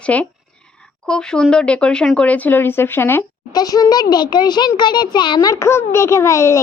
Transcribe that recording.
খুব সুন্দর ডেকোরেশন করেছিল রিসেপশনে। এত সুন্দর ডেকোরেশন করেছে, আমার খুব দেখে ভালো।